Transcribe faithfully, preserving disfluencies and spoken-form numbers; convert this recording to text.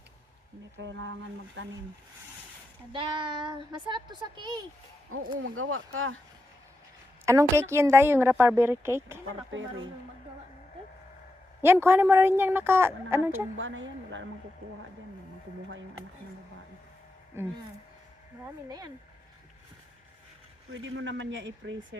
Hindi kailangan magtanim. Ada, masarap to sa cake. Oo, magawa ka. Anong cake yan, Day? Yung raspberry cake? Hindi naman ako marunong maggawa ng cake. Yan, kuhanin mo na rin yung naka, ano dyan? Tumba na yan. Wala namang kukuha dyan. Namang kumuha yung anak ng babae. Mm. Mm. Marami na yan. Pwede mo naman niya i-freezer.